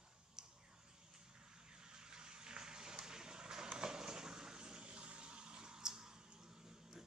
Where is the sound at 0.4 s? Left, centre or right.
Centre.